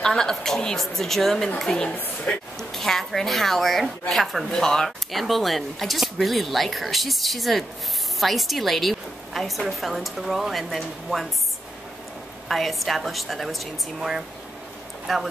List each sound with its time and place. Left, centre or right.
0.0 s a woman's voice: centre
2.3 s speech: left
2.7 s speech: centre
4.5 s speech: centre
12.4 s speech: centre